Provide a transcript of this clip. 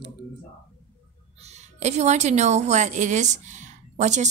If you want to know what it is, watch.